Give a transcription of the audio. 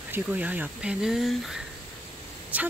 그리고 여 옆에는 참.